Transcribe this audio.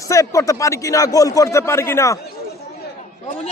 Save করতে পারি কিনা, গোল করতে পারি কিনা।